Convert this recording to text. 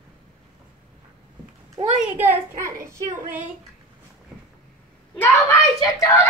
Why are you guys trying to shoot me? Nobody should do